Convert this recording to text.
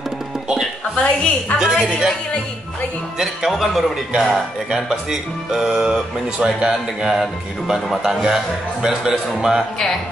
Oke. Apalagi? Jadi gini, ya. Lagi. Jadi kamu kan baru menikah, ya kan? Pasti menyesuaikan dengan kehidupan rumah tangga, beres-beres rumah. Oke.